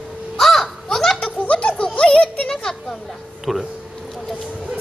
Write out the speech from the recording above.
あ、わかった。こことここ言ってなかったんだ。どれ？